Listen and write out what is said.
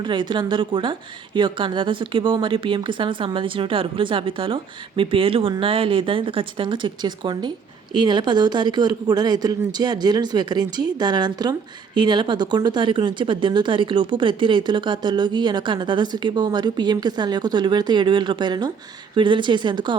రైతులందరూ కూడా ఈ యొక్క అన్నదాత సుఖీభవ మరియు పిఎం కిసాన్కి సంబంధించినటువంటి అర్హుల జాబితాలో మీ పేర్లు ఉన్నాయా లేదా అని ఖచ్చితంగా చెక్ చేసుకోండి. ఈ నెల 10వ తారీఖు వరకు కూడా రైతుల నుంచి అర్జీలను స్వీకరించి దాని అనంతరం ఈ నెల 11వ తారీఖు నుంచి 18వ తారీఖు లోపు ప్రతి రైతుల ఖాతాల్లోకి ఈ యొక్క అన్నదాత సుఖీభవ మరియు పిఎం కిసాన్ యొక్క తొలి విడత 7,000 రూపాయలను విడుదల చేసేందుకు.